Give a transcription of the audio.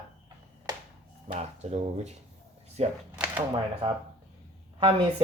มาจะดูวิธีเสียบช่องไมค์นะครับ ถ้ามีเสียบ